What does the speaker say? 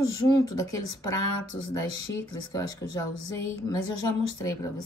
Junto daqueles pratos das xícaras que eu acho que eu já usei, mas eu já mostrei pra vocês.